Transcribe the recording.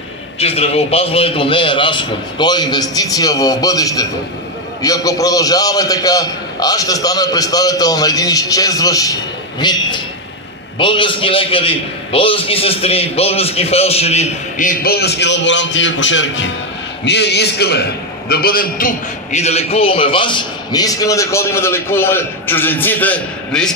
Че здравеопазването не е разход, то е инвестиция в бъдещето. И ако продължаваме така, аз ще стана представител на един изчезващ вид. Български лекари, български сестри, български фелдшери и български лаборанти и акушерки. Ние искаме да бъдем тук и да лекуваме вас, не искаме да ходим да лекуваме чужденците, не искаме.